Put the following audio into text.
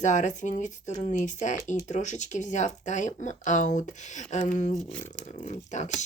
Зараз він відсторонився і трошечки взяв тайм-аут. Так,